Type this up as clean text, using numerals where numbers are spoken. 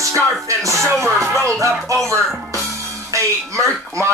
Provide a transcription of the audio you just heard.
Scarf in silver rolled up over a Merc.